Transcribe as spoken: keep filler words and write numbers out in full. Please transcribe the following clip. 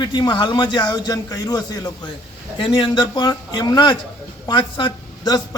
એક્ટિવિટીમાં હાલમાં જે આયોજન કર્યું હશે એ લોકોએ, એની અંદર પણ એમના જ પાંચ સાત દસ.